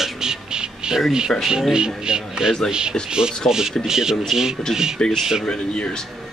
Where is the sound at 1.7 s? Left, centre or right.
Right.